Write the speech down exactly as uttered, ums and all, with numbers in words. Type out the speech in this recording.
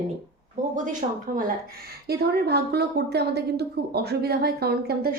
বহুপদী সংখ্যামালা এই ধরনের ভাগগুলো করতে আমাদের কিন্তু খুব অসুবিধা হয়, কারণ কি আমাদের।